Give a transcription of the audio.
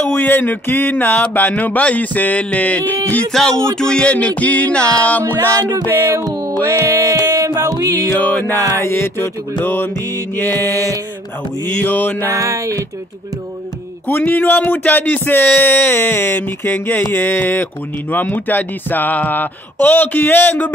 Uyenu kina banu ba Iseleli, yitsa utu yenu kina mulandu be uwe. Mbawiona yeto tukulombinye. Mbawiona yeto tukulombinye. Kuninwa mutadise mikenge ye, kuninwa mutadisa. O kiyengu.